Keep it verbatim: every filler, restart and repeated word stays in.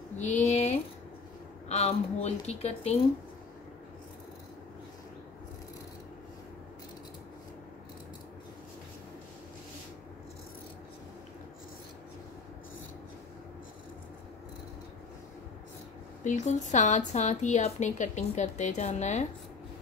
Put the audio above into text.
ये है arm hole की कटिंग। बिल्कुल साथ साथ ही आपने कटिंग करते जाना है।